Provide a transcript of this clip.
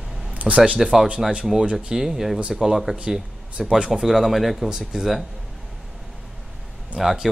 O set default night mode aqui, e aí você coloca aqui, você pode configurar da maneira que você quiser. Aqui eu